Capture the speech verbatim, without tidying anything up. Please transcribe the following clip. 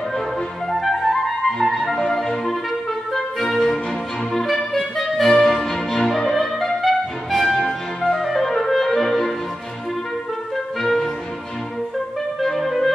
(no speech)